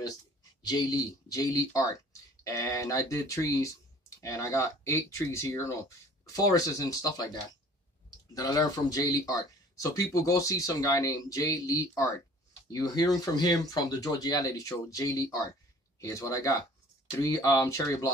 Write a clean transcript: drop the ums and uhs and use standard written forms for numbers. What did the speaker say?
Is Jay Lee Art. And I did trees, and I got 8 trees here, no, forests and stuff like that, that I learned from Jay Lee Art. So people go see some guy named Jay Lee Art. You're hearing from him from the Georgiality Show, Jay Lee Art. Here's what I got. 3 cherry blossoms.